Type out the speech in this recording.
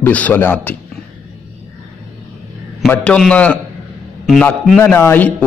ബിസ്വലാത്തി, മറ്റൊന്ന് നഗ്നനായി.